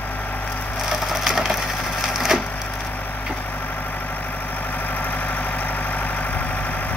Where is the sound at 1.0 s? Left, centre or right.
Centre.